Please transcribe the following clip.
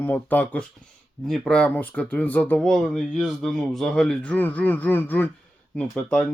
Також Дніпроемовська, то він задоволений, їздить, ну, взагалі джун, джун, джун, джун. Ну, питань.